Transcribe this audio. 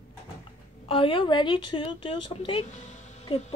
Are you ready to do something? Good.